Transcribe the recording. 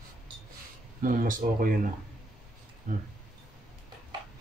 Mukhang mas okay yun ah.